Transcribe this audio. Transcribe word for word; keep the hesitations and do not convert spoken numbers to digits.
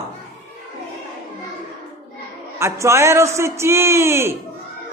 আর চয়ের হচ্ছে চি।